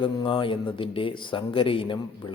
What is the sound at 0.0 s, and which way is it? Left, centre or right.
A man's voice, centre.